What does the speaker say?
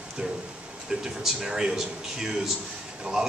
There are different scenarios and cues, and a lot of